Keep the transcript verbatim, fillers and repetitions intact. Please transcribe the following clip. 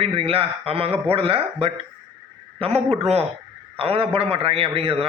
அப்படின்றீங்களா? ஆமாங்க, போடலை. பட் நம்ம போட்டுருவோம், அவங்க தான் போட மாட்றாங்க அப்படிங்கிறதுனால.